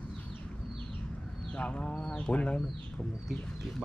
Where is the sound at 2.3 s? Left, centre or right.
Left.